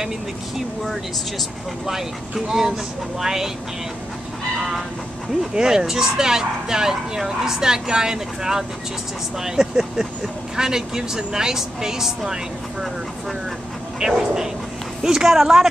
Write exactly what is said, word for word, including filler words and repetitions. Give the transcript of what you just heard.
I mean, the key word is just polite, calm He is. And polite, and um, He is. Like just that, that, you know, he's that guy in the crowd that just is like, kind of gives a nice baseline for, for everything. He's got a lot of